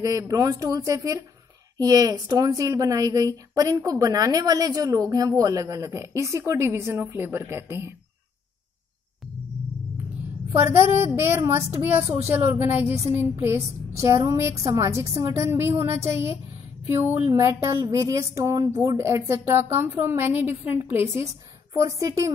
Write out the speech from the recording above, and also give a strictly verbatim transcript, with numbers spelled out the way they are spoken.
गए, bronze tool से फिर ये स्टोन सील बनाई गई, पर इनको बनाने वाले जो लोग हैं वो अलग अलग है। इसी को division of labour कहते हैं। Further, there must be a social organization in place. शहरों में एक सामाजिक संगठन भी होना चाहिए। Fuel, metal, various stone, wood etcetera come from many different places for city.